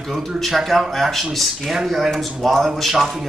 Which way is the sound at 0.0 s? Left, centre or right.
Centre.